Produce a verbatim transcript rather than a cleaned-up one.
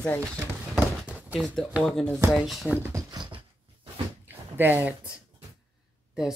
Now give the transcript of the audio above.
Is the organization that that.